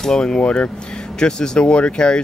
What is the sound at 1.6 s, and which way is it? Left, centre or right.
Speech, left.